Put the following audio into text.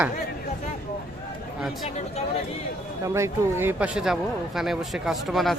আচ্ছা, আমরা একটু এই পাশে যাব, ওখানে অবশ্যই কাস্টমার আছে।